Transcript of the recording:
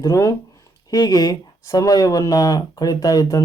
ಹೀಗೆ ಸಮಯವನ್ನು ಕಳೀತಾ ಇದ್ದಂಥ.